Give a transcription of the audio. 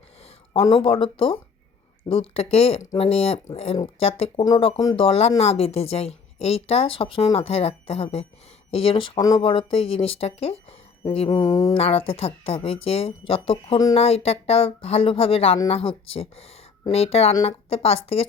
অনবরত দুধটাকে মানে যাতে কোনো রকম দলা না বেঁধে যায়, এইটা সবসময় মাথায় রাখতে হবে। এই জন্য অনবরত এই জিনিসটাকে নাড়াতে থাকতে হবে, যে যতক্ষণ না এটা একটা ভালোভাবে রান্না হচ্ছে। মানে এটা রান্না করতে 5 থেকে